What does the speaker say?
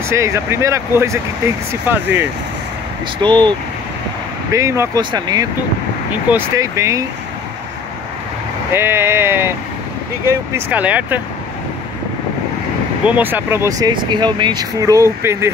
Vocês, a primeira coisa que tem que se fazer, estou bem no acostamento, encostei bem, liguei o pisca-alerta, vou mostrar para vocês que realmente furou o pneu.